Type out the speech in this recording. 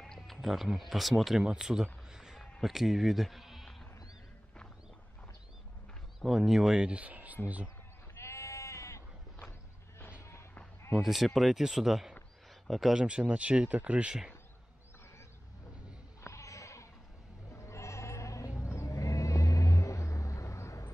Так, мы посмотрим отсюда, какие виды. О, Нива едет снизу. Вот если пройти сюда, окажемся на чьей-то крыше.